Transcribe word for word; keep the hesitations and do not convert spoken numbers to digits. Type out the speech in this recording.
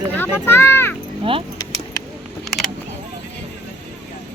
हा?